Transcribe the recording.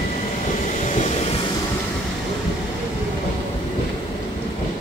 (no speech)